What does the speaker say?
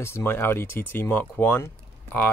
This is my Audi TT Mk1.